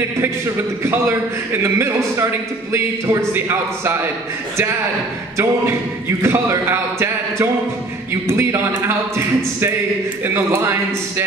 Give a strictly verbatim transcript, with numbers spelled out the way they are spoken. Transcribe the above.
Picture with the color in the middle starting to bleed towards the outside. Dad, don't you color out. Dad, don't you bleed on out. Dad, stay in the line, stay.